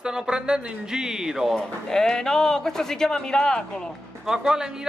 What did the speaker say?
Stanno prendendo in giro. No, questo si chiama miracolo. Ma quale miracolo?